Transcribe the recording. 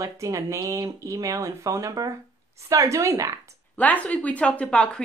Collecting a name, email, and phone number? Start doing that. Last week we talked about